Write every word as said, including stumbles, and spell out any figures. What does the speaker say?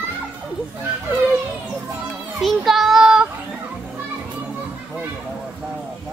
Cinco.